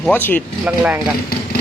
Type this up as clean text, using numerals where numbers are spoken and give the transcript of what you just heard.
หัวฉีดแรงๆกัน